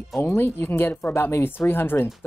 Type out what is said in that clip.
only, you can get it for about maybe $330.